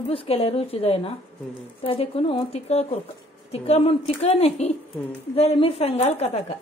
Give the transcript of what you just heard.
बुस केल्यार रुची जायना, त्या देखून तिका कुरका तिका म्हूण तिका न्ही जाल्यार मिरसांग घालका ताका.